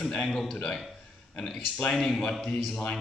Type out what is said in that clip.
Angle today and explaining what these lines